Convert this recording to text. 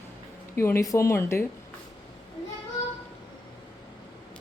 യൂണിഫോമുണ്ട്.